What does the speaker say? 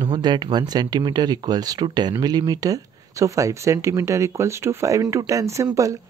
Know that 1 centimeter equals to 10 millimeter. So 5 centimeter equals to 5 into 10, simple.